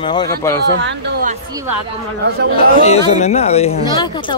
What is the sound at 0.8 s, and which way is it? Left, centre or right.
Speech, right.